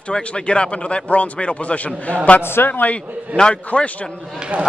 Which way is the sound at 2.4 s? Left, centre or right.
Left.